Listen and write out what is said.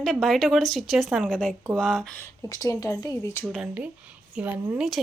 అంటే బయట కూడా స్టిచ్ చేస్తాను కదా ఎక్కువ. నెక్స్ట్ ఏంటంటే ఇది చూడండి, ఇవన్నీ.